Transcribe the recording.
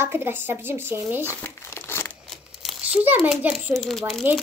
Arkadaşlar, bizim şeyimiz. Size məncə bir sözüm var. Ne?